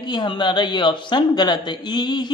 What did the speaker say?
कि हमारा ये ऑप्शन गलत है। यही।